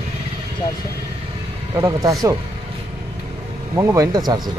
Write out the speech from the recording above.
400। एउटाको 400? महँगो भयो नि त 400 त।